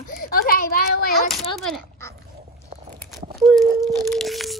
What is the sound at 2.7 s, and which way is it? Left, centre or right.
Walk, right.